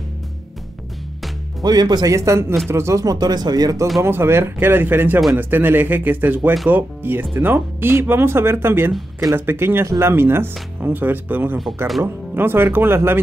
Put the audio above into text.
Muy bien, pues ahí están nuestros dos motores abiertos. Vamos a ver que la diferencia, bueno, está en el eje, que este es hueco y este no. Y vamos a ver también que las pequeñas láminas, vamos a ver si podemos enfocarlo. Vamos a ver cómo las láminas